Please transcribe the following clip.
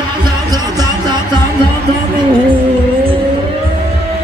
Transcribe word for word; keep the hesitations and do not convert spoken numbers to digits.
สามสามสามสามสามสามสามโอ้โห